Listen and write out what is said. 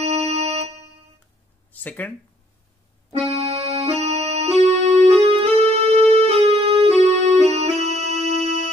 Second.